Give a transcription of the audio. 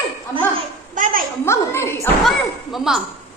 अम्मा। Bye bye. अम्मा, अम्मा, मम्मा।